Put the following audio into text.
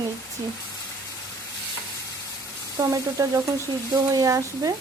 নিচ্ছি। টমেটোটা যখন সিদ্ধ হয়ে আসবে।